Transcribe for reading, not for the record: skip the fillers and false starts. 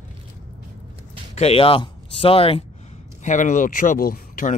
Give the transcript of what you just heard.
Okay, y'all. Sorry. Having a little trouble turning.